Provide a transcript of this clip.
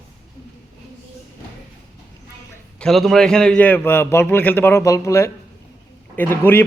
খেলো তোমরা এখানে, ওই যে বল পুলে খেলতে পারো, বল পুলে এদের গড়িয়ে।